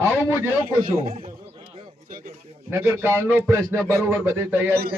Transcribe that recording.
આવું હું જેવું કહું છું. નગર કાળનો પ્રશ્ન બરોબર બધી તૈયારી.